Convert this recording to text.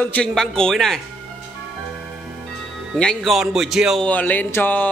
Chương trình băng cối này nhanh gọn buổi chiều lên cho.